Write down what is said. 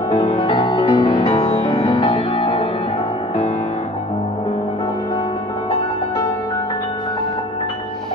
(no speech)